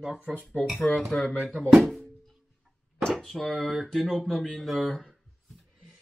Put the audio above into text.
Nok først bogført mandag morgen. Så jeg genåbner min.